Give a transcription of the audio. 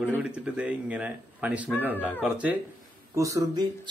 പിടിച്ചിട്ട് ഇതേ ഇങ്ങനെ പണിഷ്മെന്റ് ഉണ്ടാവും. കുറച്ച് കുസൃതി.